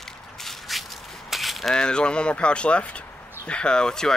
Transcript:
And there's only one more pouch left with two